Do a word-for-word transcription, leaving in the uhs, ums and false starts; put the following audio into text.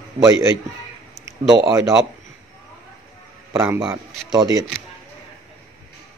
បី x ដកឲ្យដប់ប្រាំបាទតទៀត។